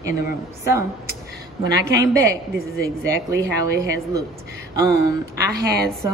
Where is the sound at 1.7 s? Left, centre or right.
Centre.